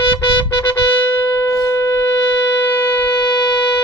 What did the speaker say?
(no speech)